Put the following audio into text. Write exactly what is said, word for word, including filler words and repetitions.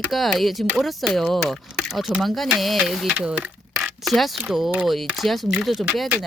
그러니까 이게 지금 얼었어요. 어, 조만간에 여기 저 지하수도, 이 지하수 물도 좀 빼야 되나.